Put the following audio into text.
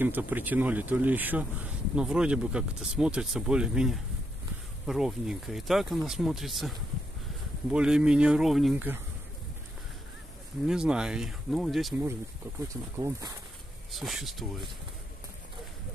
Каким-то притянули, то ли еще. Но вроде бы как-то смотрится более-менее ровненько. И так она смотрится более-менее ровненько. Не знаю, но здесь может быть какой-то наклон существует.